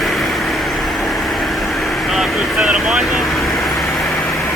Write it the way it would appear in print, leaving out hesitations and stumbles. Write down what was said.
Так, тут все нормально.